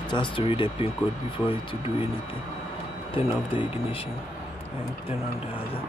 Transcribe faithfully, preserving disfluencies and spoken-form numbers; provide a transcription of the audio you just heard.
It has to read the pin code before it to do anything. Turn off the ignition and turn on the hazard.